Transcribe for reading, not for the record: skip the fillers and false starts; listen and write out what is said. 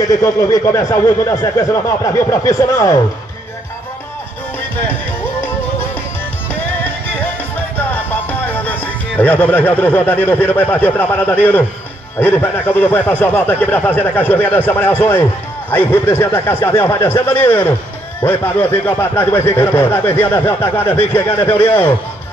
De concluir, começa o último da sequência normal para vir o profissional. Aí a dobra já autorizou Danilo Filho, vai partir, trabalha Danilo. Aí ele vai na cauda do boi, passou a volta aqui para fazer a cachorrinha dessa variações. Aí representa a Cascavel, vai descendo Danilo. Boi parou, ficou para trás, vai ficando para trás, vai vindo a volta agora, vem chegando, é União.